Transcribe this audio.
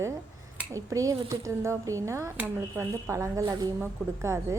இப்படியே விட்டுட்டு இருந்தோம் அப்படின்னா நம்மளுக்கு வந்து பழங்கள் அதிகமாக கொடுக்காது.